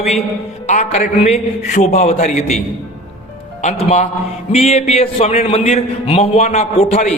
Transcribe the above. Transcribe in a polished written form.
આ કાર્યક્રમની શોભા વધારી હતી. અંતમાં બીએપીએસ સ્વામિનારાયણ મંદિર મહુવાના કોઠારી.